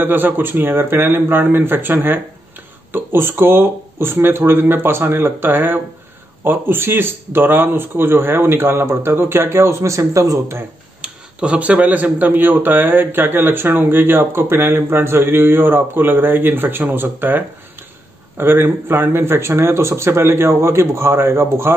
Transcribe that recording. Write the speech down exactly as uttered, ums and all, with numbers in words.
तो ऐसा कुछ नहीं है। अगर पेनाइल इम्प्लांट में इन्फेक्शन है तो उसको उसमें थोड़े दिन में पस आने लगता है और उसी दौरान उसको जो है वो निकालना पड़ता है। तो क्या क्या उसमें सिम्टम्स होते हैं? तो सबसे पहले सिम्टम ये होता है, क्या क्या लक्षण होंगे कि आपको penile implant surgery हुई है और आपको लग रहा है कि इन्फेक्शन हो सकता है। अगर इम्प्लांट में इन्फेक्शन है तो सबसे पहले क्या होगा कि बुखार आएगा। बुखार।